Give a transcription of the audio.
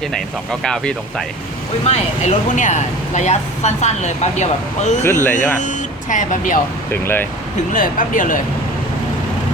ที่ไหน299พี่สงสัย อุ้ยไม่ไอรถพวกเนี้ยระยะสั้นๆเลยแป๊บเดียวแบบปื๊ด ขึ้นเลยใช่ปะ แช่แป๊บเดียว ถึงเลย ถึงเลยแป๊บเดียวเลย